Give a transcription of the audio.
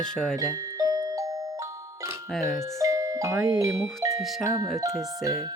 Şöyle. Evet. Ay muhteşem ötesi.